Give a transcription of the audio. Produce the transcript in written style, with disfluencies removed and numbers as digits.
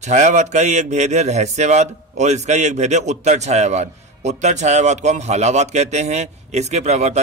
छायावाद का ही एक भेद है रहस्यवाद और इसका ही एक भेद है उत्तर छायावाद। उत्तर छायावाद को हम हालावाद कहते हैं। इसके प्रवर्तक